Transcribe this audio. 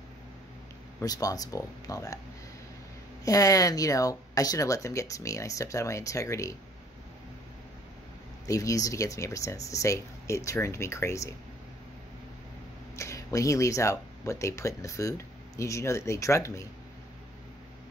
Responsible, all that. And, you know, I shouldn't have let them get to me, and I stepped out of my integrity. They've used it against me ever since to say it turned me crazy. When he leaves out what they put in the food, did you know that they drugged me?